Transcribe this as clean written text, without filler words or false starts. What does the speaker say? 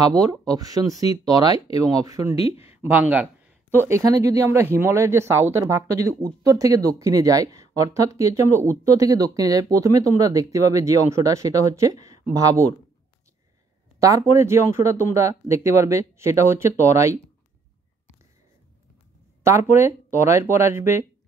Bhabar, option C তরাই এবং option D ভাঙ্গার। তো এখানে যদি আমরা হিমালয়ের যে সাউথের ভাগটা যদি উত্তর থেকে দক্ষিণে যাই, অর্থাৎ কী হচ্ছে, আমরা উত্তর থেকে দক্ষিণে যাই, প্রথমে তোমরা দেখতে পাবে যে অংশটা সেটা হচ্ছে ভাবর, তারপরে যে অংশটা তোমরা দেখতে পারবে সেটা হচ্ছে তরাই, তারপরে তরাইয়ের পর আসবে